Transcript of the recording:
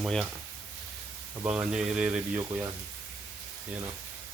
Maya. Abangan nyo, i-review ko yan. Ayan o.